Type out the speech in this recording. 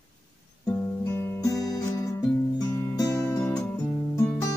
(no speech)